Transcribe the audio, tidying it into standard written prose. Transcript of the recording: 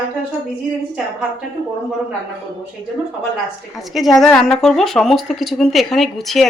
সব ভিজিয়ে রেখেছি, ভাতটা একটু গরম গরম রান্না করবো, সেই জন্য সবার লাস্টে। আজকে যা যা রান্না করব সমস্ত কিছু কিন্তু এখানে গুছিয়ে।